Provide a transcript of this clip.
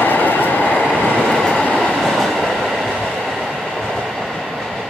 (no speech)